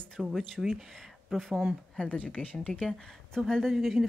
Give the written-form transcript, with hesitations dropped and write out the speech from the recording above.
Through which we perform health education, ठीक है। So health education.